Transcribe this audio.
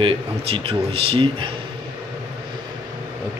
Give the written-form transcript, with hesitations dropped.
Et un petit tour ici. Hop.